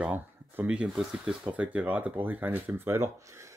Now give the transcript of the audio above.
Ja, für mich im Prinzip das perfekte Rad, da brauche ich keine 5 Räder.